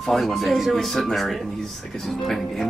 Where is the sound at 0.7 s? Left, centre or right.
Centre.